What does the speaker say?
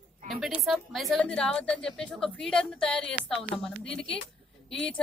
MPT సాబ్ మైసగంది రావద్దని చెప్పేసి ఒక ఫీడర్ ను తయారు చేస్తా ఉన్నాం మనం. దీనికి ఈ.